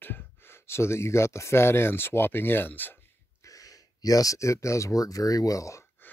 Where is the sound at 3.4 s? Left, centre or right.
Left.